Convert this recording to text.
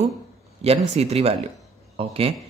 nC3 value. Okay.